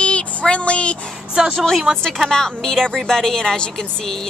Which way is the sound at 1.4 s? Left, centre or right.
Right.